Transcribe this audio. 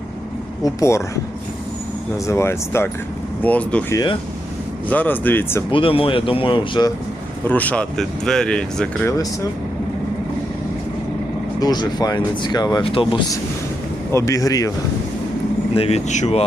Упор називається. Так, воздух є. Зараз дивіться, будемо, я думаю, вже рушати. Двері закрилися. Дуже файний, цікавий автобус. Обігрів не відчував.